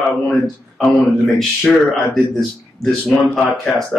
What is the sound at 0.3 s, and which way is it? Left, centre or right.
Speech, centre.